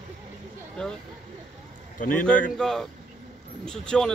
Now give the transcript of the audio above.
Tani ne nga institucionet.